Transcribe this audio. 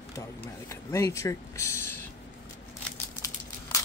Dogmatika Matrix.